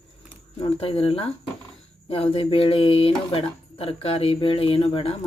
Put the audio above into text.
ನೋಡ್ತಾ ಇದ್ದೀರಲ್ಲ, ಯಾವುದೇ ಬೇಳೆ ಏನೂ ಬೇಡ, ತರಕಾರಿ ಬೇಳೆ ಏನೂ ಬೇಡ.